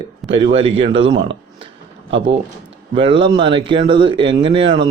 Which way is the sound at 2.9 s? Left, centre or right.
Right.